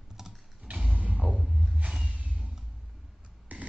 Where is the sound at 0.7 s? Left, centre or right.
Right.